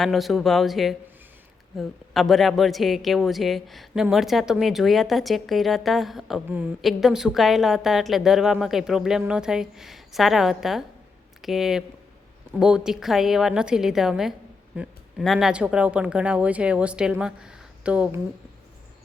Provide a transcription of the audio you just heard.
આનો શું ભાવ છે, આ બરાબર છે, કેવું છે. ને મરચાં તો મેં જોયા હતા, ચેક કર્યા હતા, એકદમ સુકાયેલા હતા, એટલે દરવામાં કંઈ પ્રોબ્લેમ ન થાય, સારા હતા કે બહુ તીખા એવા નથી લીધા અમે. નાના છોકરાઓ પણ ઘણા હોય છે હોસ્ટેલમાં તો.